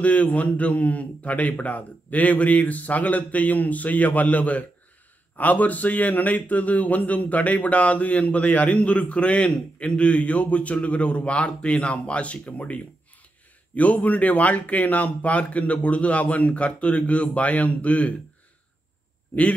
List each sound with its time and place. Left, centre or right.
0.0 s a man's voice: left